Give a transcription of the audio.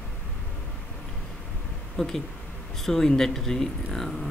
Okay, so in that